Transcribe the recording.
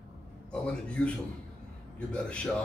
I wanted to use them, give that a shot.